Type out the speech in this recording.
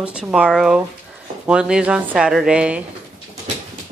Tomorrow. One leaves on Saturday.